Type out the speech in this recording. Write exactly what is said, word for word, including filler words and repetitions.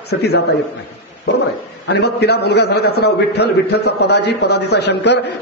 सती जाता येत नाही, बरोबर आहे. आणि मग तिला मुलगा झाला, त्याचं नाव विठ्ठल, विठ्ठलचा पदाजी, पदाजीचा शंकर.